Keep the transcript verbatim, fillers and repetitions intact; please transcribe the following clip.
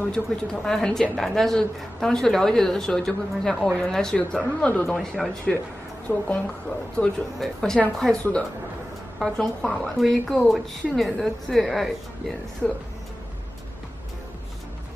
我就会觉得好像很简单，但是当去了解的时候，就会发现哦，原来是有这么多东西要去做功课、做准备。我现在快速的把妆化完，涂一个我去年的最爱颜色。